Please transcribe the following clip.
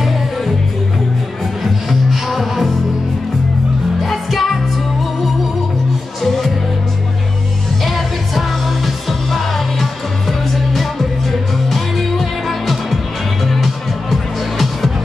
How I feel. That's got to change. Every time I'm with somebody, I'm confusing them with you. Anywhere I go.